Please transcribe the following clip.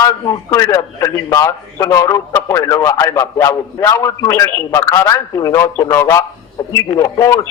စုတွေ့တဲ့ဗလီမှာ ကျွန်တော်တို့ တစ်ဖွဲ့လုံးက အဲ့မှာ ဘုရားဝတ်ပြုတဲ့အချိန်မှာ ခါတိုင်းဆိုရင်တော့ ကျွန်တော်က အကြည့်ပြီးတော့ ဟိုး